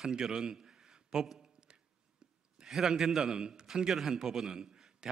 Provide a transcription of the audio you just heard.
판결은 해당된다는 판결을 한 법원은.